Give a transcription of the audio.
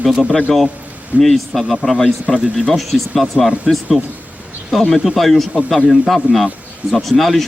Dobrego miejsca dla Prawa i Sprawiedliwości z Placu Artystów. To my tutaj już od dawien dawna zaczynaliśmy.